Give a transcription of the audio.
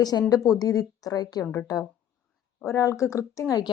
എന്റെ പൊതി ഇത് ഇത്രയൊക്കെ ഉണ്ട് കേട്ടോ. ഒരാൾക്ക് കൃത്യം കഴിക്കാൻ.